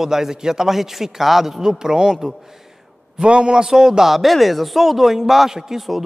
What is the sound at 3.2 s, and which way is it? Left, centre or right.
A man's voice, right.